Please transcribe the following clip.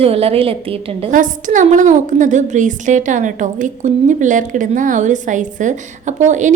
ജ്വല്ലറിയിൽ എത്തിയിട്ടുണ്ട്. ഫസ്റ്റ് നമ്മൾ നോക്കുന്നത് ബ്രേസ്ലെറ്റ് ആണ് കേട്ടോ. ഈ കുഞ്ഞു പിള്ളേർക്ക് ഇടുന്ന ആ ഒരു സൈസ്. അപ്പോൾ